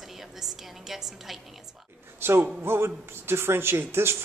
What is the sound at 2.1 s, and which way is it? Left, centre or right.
A man's voice, right.